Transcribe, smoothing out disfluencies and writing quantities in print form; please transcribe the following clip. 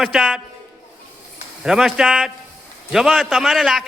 Start, રમત start. જબા તમારે.